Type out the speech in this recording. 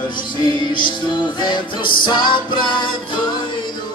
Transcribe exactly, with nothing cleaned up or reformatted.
Mas nisto o vento sopra doido.